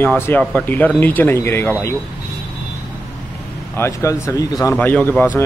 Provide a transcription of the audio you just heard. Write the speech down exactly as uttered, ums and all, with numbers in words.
यहाँ से आपका टीलर नीचे नहीं गिरेगा भाइयों। आजकल सभी किसान भाइयों के पास में।